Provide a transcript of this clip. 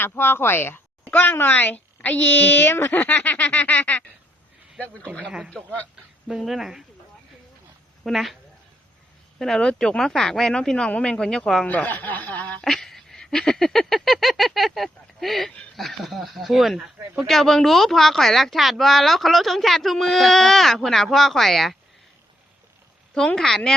พ่อข่อยอะกว้างหน่อยอะยิ้ม อยากเป็นคนขับรถจกละ เบิ่งด้วยนะ คุณนะ เพิ่นเอารถจกมาฝากไว้เนาะพี่น้องว่าแม่นคนเจ้าของดอก คุณพวกเจ้าเบิ่งดูพ่อข่อยรักชาติบ่แล้วเคารพธงชาติทุกมือคุณน่ะพ่อข่อยอะ ธงขาดแน่